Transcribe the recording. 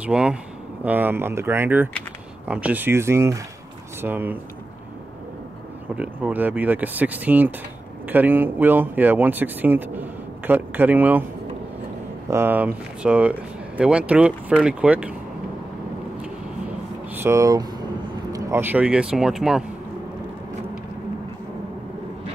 As well, on the grinder, I'm just using some, what would that be, like a 16th cutting wheel? Yeah, 1/16th cutting wheel. So it went through it fairly quick. So I'll show you guys some more tomorrow.